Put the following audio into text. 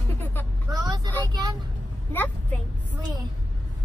What was it again? Nothing. Wait.